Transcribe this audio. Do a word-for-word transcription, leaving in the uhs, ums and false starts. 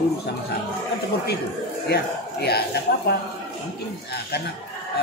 Sama-sama. Kan seperti itu. Ya, ya, tidak apa-apa. Mungkin nah, karena.